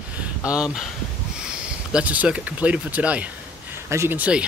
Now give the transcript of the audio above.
That's the circuit completed for today. As you can see,